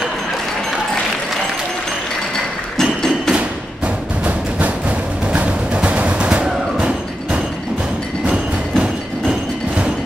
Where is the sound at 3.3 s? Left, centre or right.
Right.